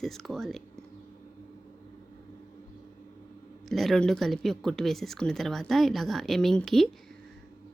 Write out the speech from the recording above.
వేసుకోవాలి. ఇలా రెండు కలిపి ఒక కుట్టు వేసేసుకున్న తర్వాత ఇలాగా ఎమ్మింగ్కి.